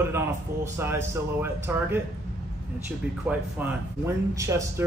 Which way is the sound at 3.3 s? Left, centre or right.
Centre.